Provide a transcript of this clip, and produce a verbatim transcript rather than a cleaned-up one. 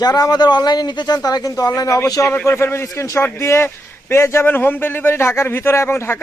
যারা আমাদের অনলাইনে নিতে চান, তারা কিন্তু অনলাইনে অবশ্যই অর্ডার করে ফেলবেন। স্ক্রিনশট দিয়ে পেয়ে যাবেন হোম ডেলিভারি ঢাকার ভিতরে এবং ঢাকা।